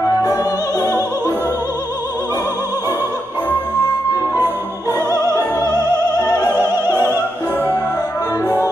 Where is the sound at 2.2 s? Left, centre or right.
Left.